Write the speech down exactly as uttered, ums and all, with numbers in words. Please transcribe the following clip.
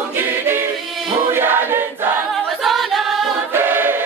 Ngidi muyalenza.